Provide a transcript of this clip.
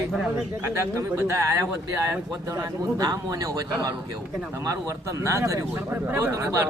કદાચ તમે બધા આયા હોત, બે આયા, પાંચ જણા, હું ના મોન્યો હોય, તમારું કેવું, તમારું વર્તન ના કર્યું હોય તો તમે બહાર.